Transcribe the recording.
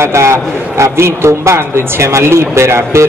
Ha vinto un bando insieme a Libera per